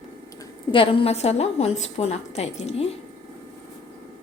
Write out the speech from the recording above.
Garam masala 1 spoon ಹಾಕ್ತಾಯಿದ್ದೀನಿ.